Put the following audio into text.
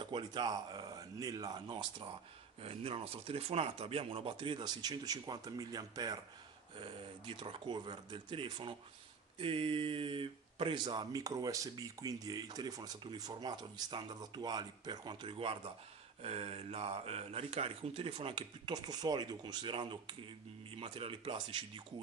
Qualità nella nostra telefonata. Abbiamo una batteria da 650 mAh dietro al cover del telefono e presa micro USB, quindi il telefono è stato uniformato agli standard attuali per quanto riguarda la ricarica. Un telefono anche piuttosto solido considerando i materiali plastici di cui